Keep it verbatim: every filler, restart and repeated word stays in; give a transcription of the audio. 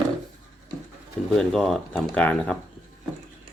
เพื่อนๆก็ทำการนะครับ